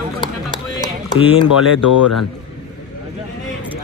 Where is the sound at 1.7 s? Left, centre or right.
Left.